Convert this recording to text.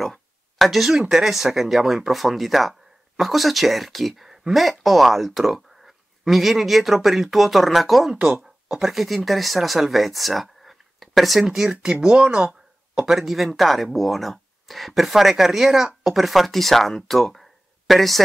A Gesù interessa che andiamo in profondità. Ma cosa cerchi? Me o altro? Mi vieni dietro per il tuo tornaconto o perché ti interessa la salvezza? Per sentirti buono o per diventare buono? Per fare carriera o per farti santo? Per essere